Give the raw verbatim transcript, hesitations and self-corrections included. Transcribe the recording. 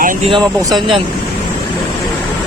Ah, hindi na mabuksan yan.